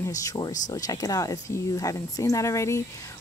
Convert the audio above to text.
His chores. So check it out if you haven't seen that already.